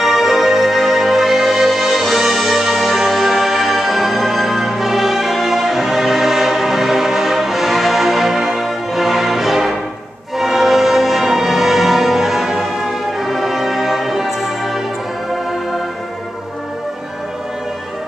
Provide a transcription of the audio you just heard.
(no speech)